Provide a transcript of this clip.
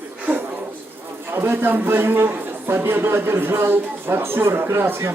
В этом бою победу одержал боксер красного.